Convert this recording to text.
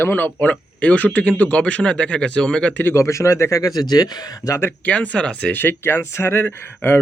যেমন এই ওষুধটি কিন্তু গবেষণায় দেখা গেছে, ওমেগা-3 গবেষণায় দেখা গেছে যে যাদের ক্যান্সার আছে সেই ক্যান্সারের